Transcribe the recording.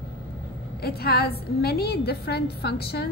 It has many different functions.